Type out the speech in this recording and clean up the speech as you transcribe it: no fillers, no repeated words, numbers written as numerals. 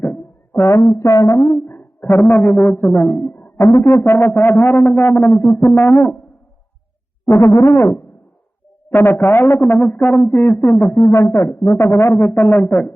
కాంచాణం కర్మ విమోచనం. అందుకే సర్వసాధారణంగా మనం చూస్తున్నాము, ఒక గురువు తన కాళ్లకు నమస్కారం చేయిస్తే ఇంత ఫీజు అంటాడు, 116 పెట్టాలంటాడు.